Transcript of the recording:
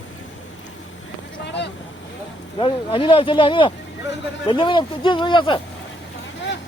അനില ചെല്ല, അനില വലിയ മീൻ.